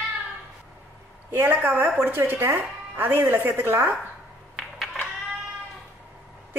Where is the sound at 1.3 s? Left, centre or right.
Right.